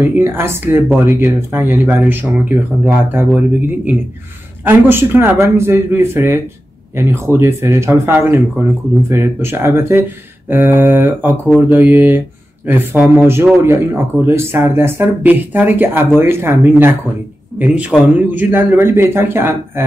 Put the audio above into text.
این اصل باره گرفتن، یعنی برای شما که بخواید راحت‌تر باره بگیرین اینه: انگشتتون اول می‌ذارید روی fret، یعنی خود fret، حالا فرق نمی‌کنه کدوم fret باشه. البته آکوردای فا ماژور یا این آکوردای سردسته رو بهتره که اوایل تمرین نکنید، یعنی هیچ قانونی وجود نداره ولی بهتره که.